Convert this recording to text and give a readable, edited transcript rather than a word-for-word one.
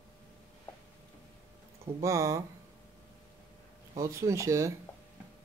Kuba, odsuń się.